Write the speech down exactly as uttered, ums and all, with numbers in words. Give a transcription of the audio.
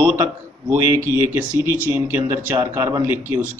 तक वो एक ही है कि सीधी चेन के अंदर चार कार्बन लिख के उसकी।